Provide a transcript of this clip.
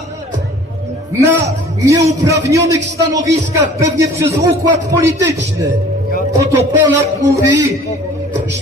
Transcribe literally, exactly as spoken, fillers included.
Na nieuprawnionych stanowiskach, pewnie przez układ polityczny. Oto Polak mówi,